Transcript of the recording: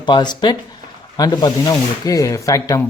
Phosphate and பார்த்தீங்கன்னா உங்களுக்கு ஃபேக்டம்.